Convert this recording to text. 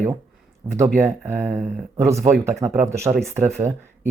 W dobie rozwoju tak naprawdę szarej strefy.